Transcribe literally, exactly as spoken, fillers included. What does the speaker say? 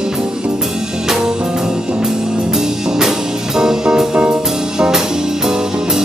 (no speech)